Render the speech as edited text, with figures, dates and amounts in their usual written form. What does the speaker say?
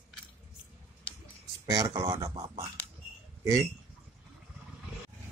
Spare kalau ada apa-apa. Oke.